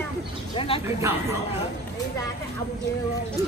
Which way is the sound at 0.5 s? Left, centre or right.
Left.